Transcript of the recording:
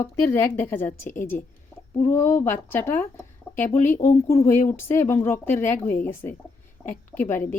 রক্তের র্যাগ দেখা যাচ্ছে। এই যে পুরো বাচ্চাটা কেবলই অঙ্কুর হয়ে উঠছে এবং রক্তের র্যাগ হয়ে গেছে একেবারে।